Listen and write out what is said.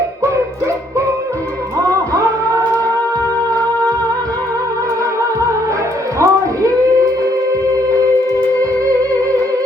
꿀 아하 아히.